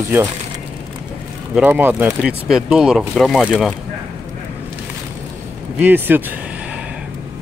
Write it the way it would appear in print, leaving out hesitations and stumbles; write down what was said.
Друзья, громадная, 35 долларов, громадина. Весит.